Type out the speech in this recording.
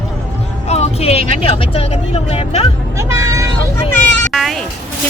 โอเค งั้นเดี๋ยวไปเจอกันที่โรงแรมนะ บ๊ายบาย โอเค ไป